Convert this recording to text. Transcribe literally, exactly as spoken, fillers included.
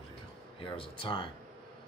Here's the time.